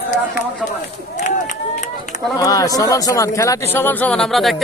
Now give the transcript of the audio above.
হ্যাঁ, সমান সমান খেলাটি সমান সমান আমরা দেখতে।